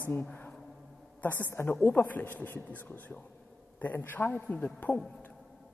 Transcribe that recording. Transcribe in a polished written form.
Das ist eine oberflächliche Diskussion. Der entscheidende Punkt.